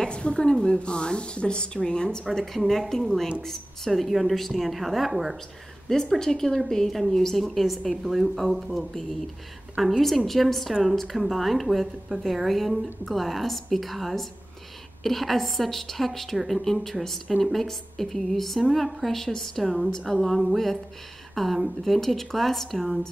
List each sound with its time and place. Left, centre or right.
0.0 s speech: centre
2.3 s a woman's voice: centre
5.9 s a woman's voice: centre